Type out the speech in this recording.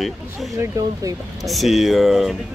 J'ai compris. C'est.